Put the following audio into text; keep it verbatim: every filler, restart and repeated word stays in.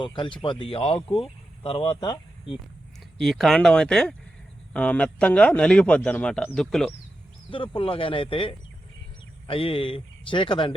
కలిసిపోద్ది. ఈ ఆకు తర్వాత ఈ ఈ కాండం అయితే ఆ, మెత్తంగా నలిగిపోద్ది అనమాట దుక్కులో. ముదురు పుల్లగానైతే అవి చీకదండి.